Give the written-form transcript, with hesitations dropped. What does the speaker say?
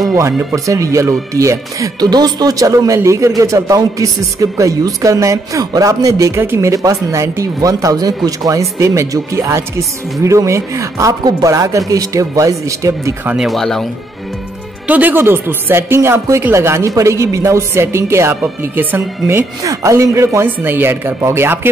वो 100% रियल होती है। तो दोस्तों चलो मैं लेकर के चलता हूँ किस स्क्रिप्ट का यूज करना है। और आपने देखा कि मेरे पास 91,000 कुछ कॉइन्स थे, मैं जो कि आज की इस वीडियो में आपको बढ़ा करके step wise step दिखाने वाला हूँ। तो देखो दोस्तों, सेटिंग आपको एक लगानी पड़ेगी, बिना उस सेटिंग के आप एप्लीकेशन में अनलिमिटेड कॉइन्स नहीं ऐड कर पाओगे। आपके